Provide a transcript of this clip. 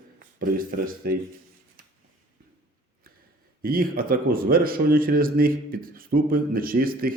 пристрастей їх, а також звершування через них підступи нечистих.